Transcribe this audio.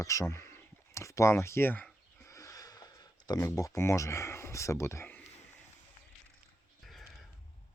Так що в планах є. Там як Бог поможе, все буде.